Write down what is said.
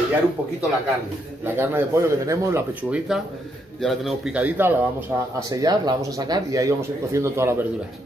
Sellar un poquito la carne de pollo que tenemos, la pechuguita, ya la tenemos picadita, la vamos a sellar, la vamos a sacar y ahí vamos a ir cociendo todas las verduras.